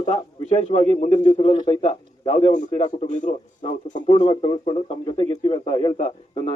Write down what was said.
ವಿಶೇಷವಾಗಿ ಮುಂದಿನ ದಿವಸಗಳಲ್ಲೂ ಸಹಿತ ಯಾವುದೇ ಒಂದು ಕ್ರೀಡಾಕೂಟಗಳಿದ್ರು ನಾವು ಸಂಪೂರ್ಣವಾಗಿ ತೊಡಗಿಸ್ಕೊಂಡು ತಮ್ಮ ಜೊತೆಗೆ ಇರ್ತೀವಿ ಅಂತ ಹೇಳ್ತಾ ನನ್ನ.